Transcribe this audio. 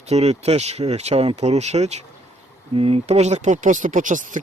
Który też chciałem poruszyć. To może tak po prostu podczas.